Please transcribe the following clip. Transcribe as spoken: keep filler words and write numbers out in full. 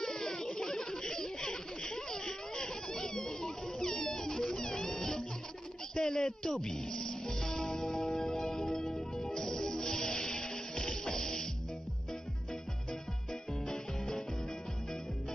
Teletubbies.